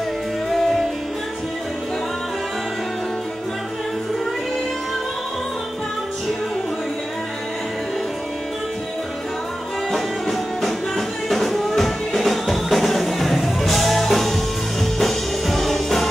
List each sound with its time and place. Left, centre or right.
0.5 s music: centre
9.9 s music: centre